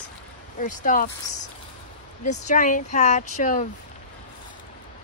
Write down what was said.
Or stops this giant patch of